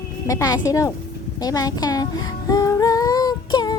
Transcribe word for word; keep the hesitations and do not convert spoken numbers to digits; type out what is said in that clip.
บ๊ายบายสิลูกบ๊ายบายค่ะรักกัน